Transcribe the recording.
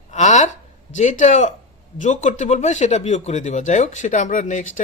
আর যেটা যোগ করতে বলবে সেটা বিয়োগ করে দিবা। যাই হোক, সেটা আমরা নেক্সট।